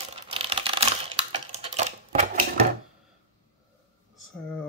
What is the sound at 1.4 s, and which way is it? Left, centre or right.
Typewriter, centre.